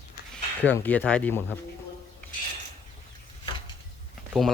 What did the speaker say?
เครื่องเกียร์ท้ายดีหมดครับ พวงมา